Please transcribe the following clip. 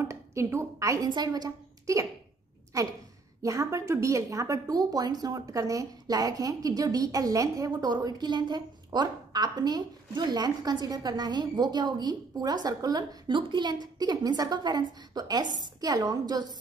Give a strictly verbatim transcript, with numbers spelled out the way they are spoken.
Into I inside बचा, ठीक है। एंड यहाँ पर जो डी एल, यहाँ पर two points note करने लायक हैं कि जो D L length है वो टोरोइड की लेंथ है और आपने जो लेंथ कंसीडर करना है वो क्या होगी, पूरा सर्कुलर लूप की लेंथ, ठीक है, मीन सर्कमफेरेंस। तो एस के अलोंग जो।